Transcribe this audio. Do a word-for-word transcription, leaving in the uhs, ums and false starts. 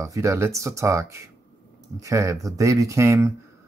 Wie der letzte Tag. Okay, the day became.